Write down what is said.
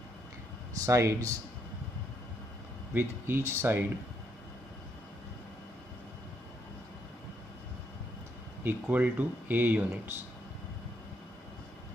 Sides with each side equal to A units.